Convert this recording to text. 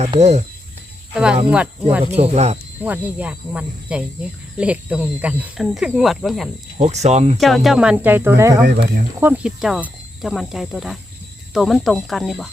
เด้อ แต่ว่างวด เกี่ยวกับ นี้ โชคลาภ งวดนี้อยากมั่นใจอยู่เลขตรงกัน อัน คืองวดว่างั้น 62 เจ้ามั่นใจตัวใด มันจะได้บัดเนี้ย ความคิดเจ้า เจ้ามั่นใจตัวใดตัวมันตรงกันนี่บ่